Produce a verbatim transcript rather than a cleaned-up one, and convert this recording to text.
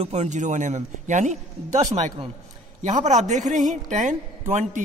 Point zero one M M यानी दस micron. यहाँ पर आप देख रहे हैं टेन, ट्वेंटी।